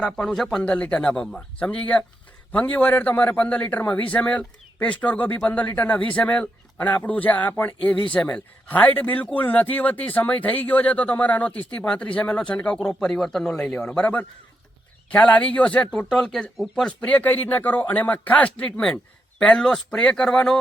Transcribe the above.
આપવાનું છે 15 લીટરના પંપમાં, સમજી ગયા? ફંગી વોરિયર તમારે 15 લીટરમાં 20 એમએલ, પેસ્ટોર ગોબી 15 લીટરના 20 એમએલ અને આપણું છે આ પણ એ 20 એમએલ. હાઇટ બિલકુલ નથી વધતી, સમય થઈ ગયો છે, તો તમારે આનો 30થી 35 એમએલનો છંટકાવ ક્રોપ પરિવર્તનનો લઈ લેવાનો, બરાબર? ખ્યાલ આવી ગયો છે ટોટલ કે ઉપર સ્પ્રે કઈ રીતના કરો અને એમાં ખાસ ટ્રીટમેન્ટ, પહેલો સ્પ્રે કરવાનો.